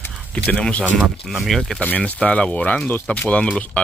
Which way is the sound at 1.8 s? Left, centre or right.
Left.